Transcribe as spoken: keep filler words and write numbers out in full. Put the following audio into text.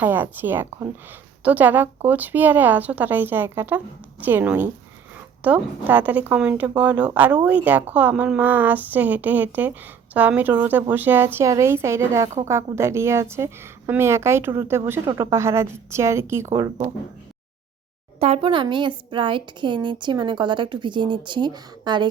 আছি এখন। তো যারা কোচবিহারে আছো তারা এই জায়গাটা চেনোই, তো তাড়াতাড়ি কমেন্টে বলো। আর ওই দেখো আমার মা আসছে হেঁটে হেঁটে। তো আমি টোটোতে বসে আছি, আর এই সাইডে দেখো কাকু দাঁড়িয়ে আছে। আমি একাই টোটোতে বসে টোটো পাহারা দিচ্ছি, আর কি করব। তারপর আমি স্প্রাইট খেয়ে নিচ্ছি, মানে গলাটা একটু ভিজিয়ে নিচ্ছি। আর।